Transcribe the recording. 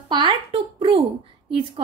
Part to prove is.